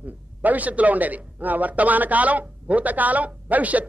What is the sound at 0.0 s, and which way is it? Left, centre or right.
A man's voice, right.